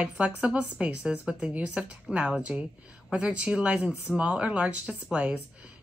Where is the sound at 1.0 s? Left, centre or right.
Centre.